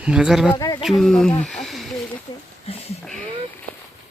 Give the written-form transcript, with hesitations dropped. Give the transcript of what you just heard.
গাগার বাচ্চু। অসুখ হয়ে গেছে।